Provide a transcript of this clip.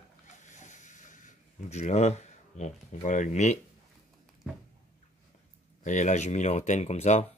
Du lin. Bon, on va l'allumer. Et là, j'ai mis l'antenne comme ça.